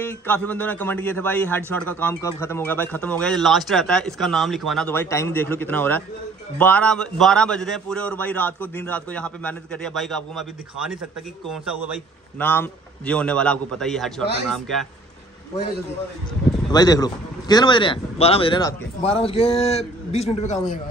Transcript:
काफी बंदों ने कमेंट किए थे भाई हेडशॉट का काम कब खत्म होगा। भाई खत्म हो गया, ये लास्ट रहता है इसका नाम लिखवाना। तो भाई टाइम देख लो कितना हो रहा है, 12 बज रहे हैं पूरे। और भाई रात को, दिन रात को यहाँ पे मेहनत कर रही है बाइक। आपको मैं अभी दिखा नहीं सकता कि कौन सा हुआ भाई नाम जो होने वाला, आपको पता ही है हेडशॉट का नाम क्या है। तो भाई देख लो कितने बज रहे हैं, 12 बज रहे हैं रात के। 12 बज के 20 मिनट में काम हो जाएगा।